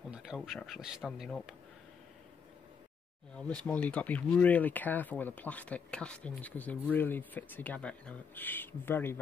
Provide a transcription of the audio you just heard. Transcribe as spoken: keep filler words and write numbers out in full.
On the coach are actually standing up. Now, on this model you've got to be really careful with the plastic castings because they really fit together in a very, very